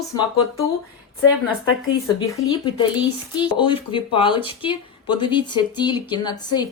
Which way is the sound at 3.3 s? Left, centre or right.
Centre.